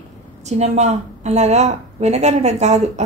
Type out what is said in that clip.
చిన్నమ్మ అలాగా వెనకనడం కాదు.